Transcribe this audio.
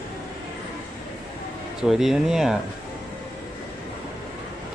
สวยดีนะเนี่ย